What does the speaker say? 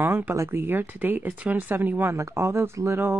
But like the year to date is 271. Like all those little